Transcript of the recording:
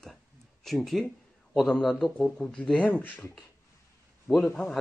Chunki odamlarda qo'rquv juda ham kuchli. Bo'lib ham.